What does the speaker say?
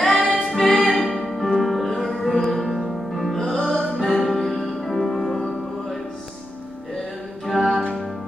And it's been the ruin of many a poor boys, and God.